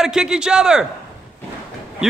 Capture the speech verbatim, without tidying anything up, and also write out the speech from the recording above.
Gotta kick each other. You